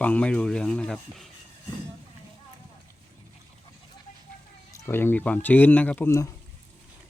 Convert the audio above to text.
ฟังไม่รู้เรื่องนะครับ ก็ยังมีความชื้นนะครับผมเนาะ